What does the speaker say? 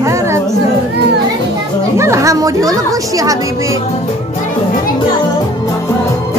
Arab Saudi. يلا حمودي ولا كل شيء حبيبي.